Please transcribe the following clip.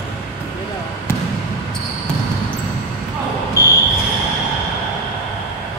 (no speech)